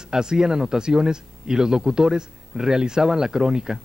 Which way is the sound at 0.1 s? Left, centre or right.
Right.